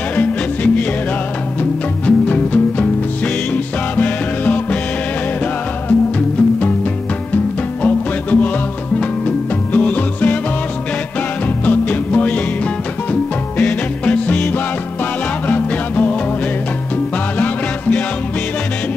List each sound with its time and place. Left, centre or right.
1.6 s music: left
5.9 s music: left
7.8 s music: left
9.7 s music: left
11.4 s music: left
17.4 s music: left